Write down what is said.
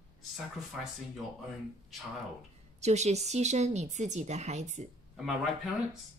Sacrificing your own child. 就是牺牲你自己的孩子。 Am I right, parents?